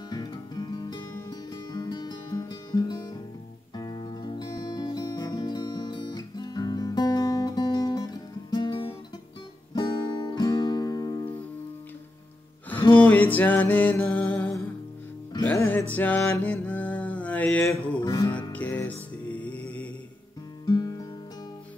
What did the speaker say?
कोई जाने ना पहचाने ना ये हुआ कैसे।